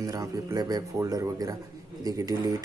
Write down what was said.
यहाँ पे playback folder वगैरह, देखिए डिलीट।